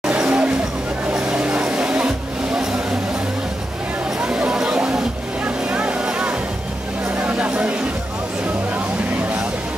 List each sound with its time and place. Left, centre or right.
0.0 s vehicle: centre
1.1 s music: centre
4.2 s vehicle: centre
7.2 s chatter: centre